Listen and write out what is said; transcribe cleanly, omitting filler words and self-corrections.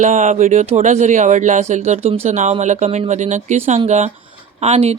हा व्हिडिओ थोडा जरी आवडला असेल तर तुमचं नाव मला कमेंटमध्ये नक्की सांगा आणि.